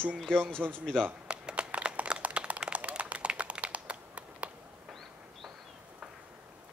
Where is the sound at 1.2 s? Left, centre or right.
Right.